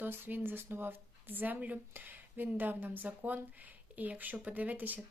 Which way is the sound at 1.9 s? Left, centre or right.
Right.